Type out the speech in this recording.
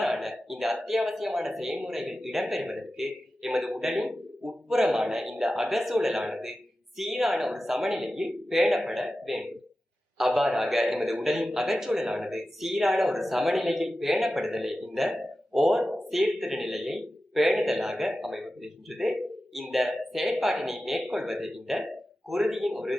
இந்த அத்தியாவசியமான செயல்முறைகள் இடம்பெறுவதற்கு எமது உடலின் உட்புறமான இந்த அகச்சூழலானது சீரான ஒரு சமநிலையில் பேணப்பட வேண்டும். அவ்வாறாக எமது உடலின் அகச்சூழலானது சீரான ஒரு சமநிலையில் பேணப்படுதலே இந்த ஓர் சீர்திரு நிலையை பேணுதலாக அமைவு பெறுகின்றது. இந்த செயற்பாட்டினை மேற்கொள்வது இந்த குருதியின் ஒரு